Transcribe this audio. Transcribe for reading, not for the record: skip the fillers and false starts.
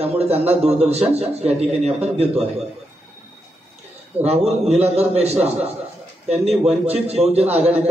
त्यामुळे त्यांना दूरदर्शन या ठिकाणी आपण देतो आहे. राहुल लीलाधर मेश्राम यांनी वंचित बहुजन आघाडी.